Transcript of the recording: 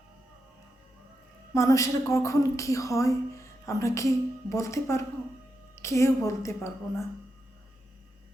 মানুষের কখন কি হয় আমরা কি বলতে পারবো? কেউ বলতে পারবো না।